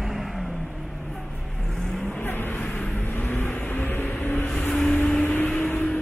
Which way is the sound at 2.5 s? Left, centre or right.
Left.